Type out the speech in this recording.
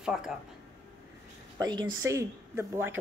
Fuck up. But you can see the black.